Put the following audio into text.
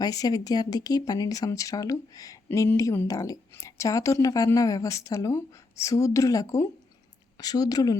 వైశ్య విద్యార్థికి 12 సంవత్సరాలు నిండి ఉండాలి. చాతుర్వర్ణ వ్యవస్థలో శూద్రులు.